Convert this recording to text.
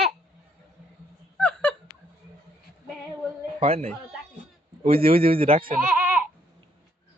হয় নাই। ওই যে ওই যে ওই যে ডাকছে না।